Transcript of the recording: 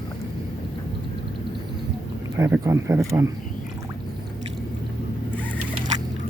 พายไปก่อนพายไปก่อน